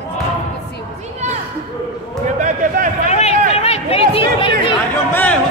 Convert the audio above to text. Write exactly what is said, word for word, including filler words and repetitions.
Get back, get back. All right, all right. Play deep, play deep. Your man.